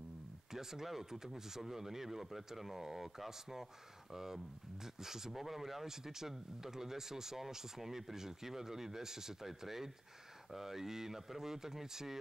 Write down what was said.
Ja sam gledao tu utakmicu s obzirom da nije bilo preterano kasno. Što se Bobana Marjanovića tiče, dakle, desilo se ono što smo mi priželjkivali, desio se taj trade i na prvoj utakmici.